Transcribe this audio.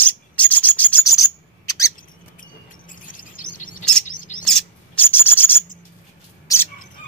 (no speech)